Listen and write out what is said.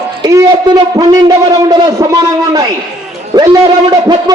ఈ ఎద్దులు 12వ రౌండ్ లో సమానంగా ఉన్నాయి. వెళ్ళే రౌండ్.